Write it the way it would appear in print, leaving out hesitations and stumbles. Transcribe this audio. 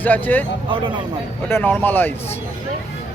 আছে। ওটা নর্মাল। ওটা নর্মাল আইস।